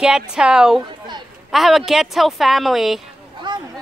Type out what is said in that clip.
Ghetto. I have a ghetto family.